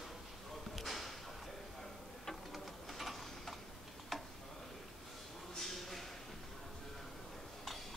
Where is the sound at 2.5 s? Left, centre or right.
Centre.